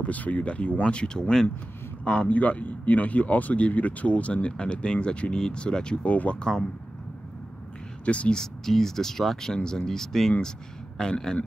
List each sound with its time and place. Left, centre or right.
0.0 s speech: left; by 1.5 s centre
2.2 s speech: left
8.0 s speech: left
8.4 s speech: centre